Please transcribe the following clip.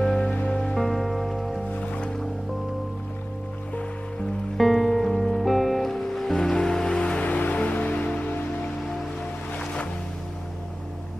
(no speech)